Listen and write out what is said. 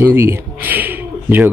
Jogar.